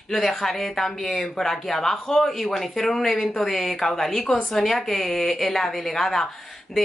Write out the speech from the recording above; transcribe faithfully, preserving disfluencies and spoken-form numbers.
Lo dejaré también por aquí abajo. Y bueno, hicieron un evento de Caudalie con Sonia, que es la delegada de